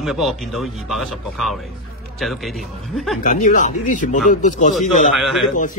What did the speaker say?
嘅，不過我見到210個卡路里，即係都幾甜。唔緊要啦，呢啲全部都過千㗎啦，係啦。呢啲過千。